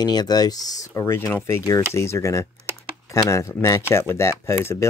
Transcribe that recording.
Any of those original figures, these are going to kind of match up with that posability.